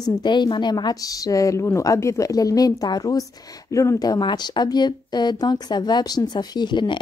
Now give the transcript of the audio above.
نتاعي معناها ما عادش لونه أبيض، والا الماء نتاع الروز لونه نتاعو ما عادش أبيض، donc ça va باش نصفيه لنا.